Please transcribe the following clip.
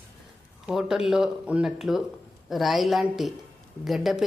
హోటల్లో ఉన్నట్లు రాయిలాంటి గడ్డ.